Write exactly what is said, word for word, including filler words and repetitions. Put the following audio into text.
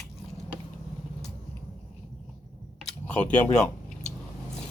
ข้าวเที่ยงพี่น้อง